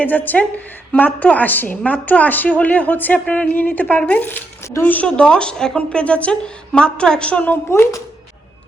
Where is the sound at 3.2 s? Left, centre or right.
Left.